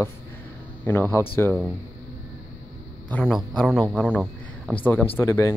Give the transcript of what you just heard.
You know, how to, I don't know. I'm still debating.